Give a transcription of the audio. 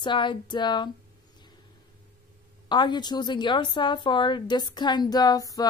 Side, are you choosing yourself or this kind of